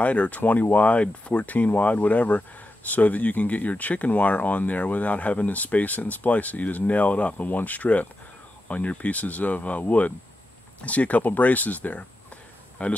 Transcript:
Or 20 wide, 14 wide, whatever, so that you can get your chicken wire on there without having to space it and splice it. You just nail it up in one strip on your pieces of wood. You see a couple braces there. I just